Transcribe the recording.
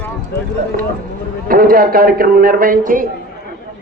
పూజా కార్యక్రమం నిర్వహించి.